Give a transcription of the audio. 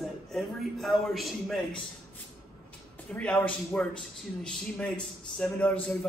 That every hour she makes, every hour she works, excuse me, she makes $7.75.